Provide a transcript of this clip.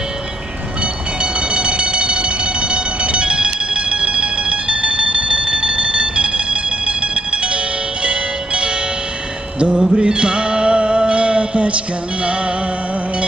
Добрый папочка наш.